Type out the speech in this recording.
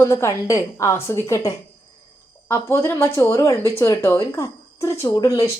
ഒന്ന് കണ്ട് ആസ്വദിക്കട്ടെ. അപ്പോതിനും ആ ചോറ് വിളമ്പിച്ചോട്ടോ. എനിക്ക് അത്ര ചൂടുള്ള.